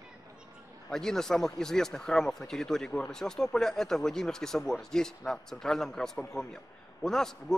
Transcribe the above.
Один из самых известных храмов на территории города Севастополя – это Владимирский собор, здесь, на центральном городском холме. У нас в